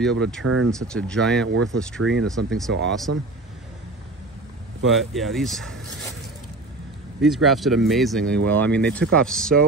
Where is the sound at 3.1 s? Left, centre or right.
Right.